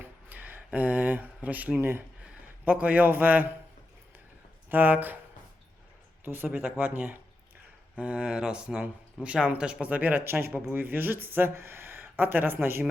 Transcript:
Rośliny pokojowe. Tak. Tu sobie tak ładnie rosną. Musiałam też pozabierać część, bo były w wieżyczce, a teraz na zimę.